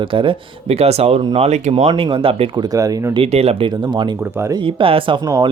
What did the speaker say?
இருக்காரு. Because அவர் நாளைக்கு morning வந்து அப்டேட் கொடுக்குறாரு. இன்னும் டீட்டெயில் அப்டேட் வந்து மார்னிங் கொடுப்பாரு. இப்போ as of now all.